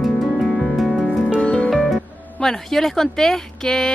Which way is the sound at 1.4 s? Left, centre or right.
Left.